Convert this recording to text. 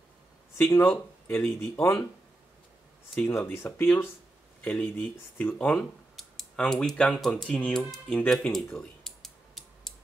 Signal, LED on, signal disappears, LED still on, and we can continue indefinitely.